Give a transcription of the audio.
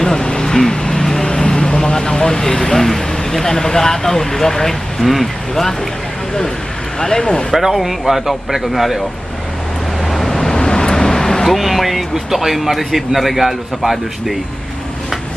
Nun. Umangat ng konti, di ba? Bigyan tayo ng pagkakataon, di ba, pre? Di ba? Ang ganun. Malay mo. Pero kung, ito, pre, kunwari, oh. Kung may gusto kayong ma-receive na regalo sa Father's Day,